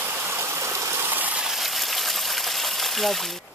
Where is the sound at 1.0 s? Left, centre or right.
Right.